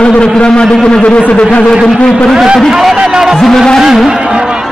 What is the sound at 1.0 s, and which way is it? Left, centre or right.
Speech, left.